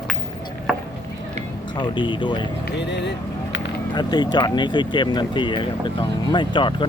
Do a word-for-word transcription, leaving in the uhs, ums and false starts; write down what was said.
เข้าดีด้วย ถ้าตีจอดนี่คือเกมทันทีครับไปตองไม่จอดก็